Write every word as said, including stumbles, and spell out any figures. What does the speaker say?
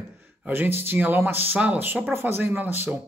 A gente tinha lá uma sala só para fazer a inalação.